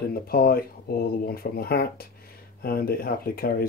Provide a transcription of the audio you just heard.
In the Pi or the one from the hat, and it happily carries